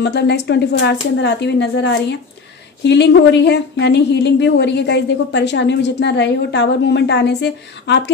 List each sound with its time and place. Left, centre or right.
0.0 s speech: left